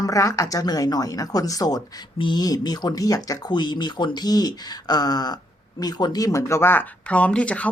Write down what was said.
รักอาจจะเหนื่อยหน่อยนะคนโสดมีคนที่อยากจะคุย มีคนที่เหมือนกับว่าพร้อมที่จะเข้า